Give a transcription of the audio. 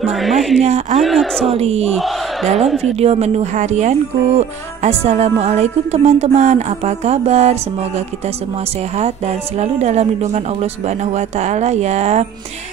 Mamahnya anak Soli dalam video menu harianku. Assalamualaikum teman-teman, apa kabar? Semoga kita semua sehat dan selalu dalam lindungan Allah Subhanahu wa Ta'ala ya.